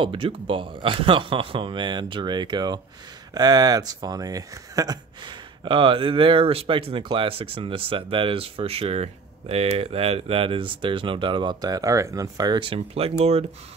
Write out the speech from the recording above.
Bojuka Bog. Oh man, Draco. That's funny. They're respecting the classics in this set, that is for sure. That is, there's no doubt about that. All right, and then Phyrexian Plague Lord.